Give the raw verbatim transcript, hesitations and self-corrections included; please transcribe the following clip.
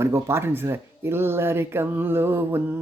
మనకు ఒక పాట ఉంది సార్, ఇల్లరికంలో ఉన్న.